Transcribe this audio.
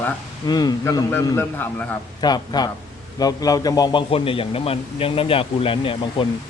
ละ ก็ต้องเริ่มทำแล้วครับ ครับครับ เราจะมองบางคนเนี่ยอย่างน้ำมันอย่างน้ำยา coolant เนี่ยบางคน